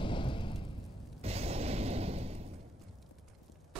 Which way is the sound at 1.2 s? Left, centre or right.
Centre.